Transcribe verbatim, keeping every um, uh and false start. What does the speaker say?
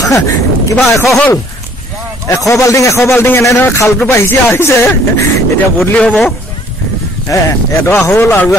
কিবা এশ হ'ল, এশ বাল্টিং এশ বাল্টিং এনেধৰণে খালটোৰ পৰা সিঁচি আহিছে। এতিয়া বদলি হ'ব। এডৰা হ'ল আৰু।